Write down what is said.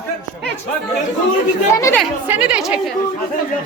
Hiç. Seni de çekerim.